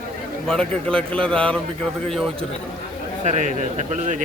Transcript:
வடக்கு கிழக்கில் அதை ஆரம்பிக்கிறதுக்கு யோசிச்சிருக்கோம். சார், இது தற்பொழுது.